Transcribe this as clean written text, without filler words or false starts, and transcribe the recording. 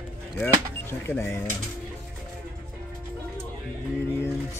Yep, check it out. Ingredients.